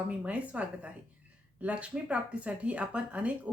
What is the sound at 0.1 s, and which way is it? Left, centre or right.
Speech, right.